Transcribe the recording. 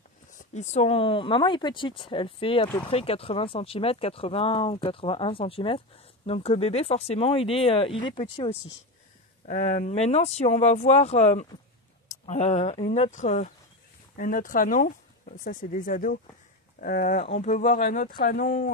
Ils sont... Maman est petite, elle fait à peu près 80 cm, 80 ou 81 cm. Donc le bébé, forcément, il est petit aussi. Maintenant, si on va voir un autre anon, ça c'est des ados, on peut voir un autre anon.